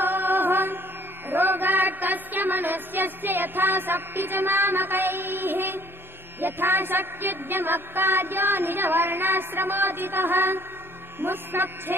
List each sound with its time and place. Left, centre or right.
0.0 s music: right